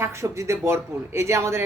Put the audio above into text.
শাকসবজিতে ভরপুর। এই যে আমাদের।